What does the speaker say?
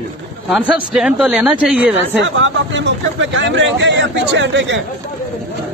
खान साहब, स्टैंड तो लेना चाहिए वैसे। आप अपने मौके पे कायम रहेंगे या पीछे हटेंगे?